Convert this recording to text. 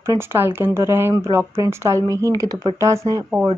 Print style के अंदर है, block print style में ही इनके दुपट्टास हैं और।